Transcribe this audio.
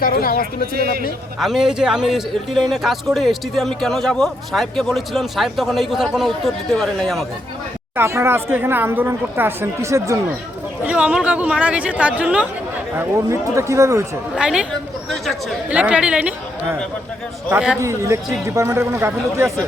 কারণে আওয়াজ তুলেছিলেন আপনি? আমি এই যে আমি এলটি লাইনে কাজ করি, এসটিতে আমি কেন যাব? সাহেবকে বলেছিলাম, সাহেব তখন এই কথার কোনো উত্তর দিতে পারে নাই আমাকে। আপনারা আজকে এখানে আন্দোলন করতে আসছেন কিসের জন্য? এই যে অমল কাকু মারা গেছে তার জন্য। হ্যাঁ, ওর মৃত্যুটা কিভাবে হয়েছে? লাইনে, ইলেকট্রিক লাইনে। হ্যাঁ, তাতে কি ইলেকট্রিক ডিপার্টমেন্টের কোনো গাফিলতি আছে?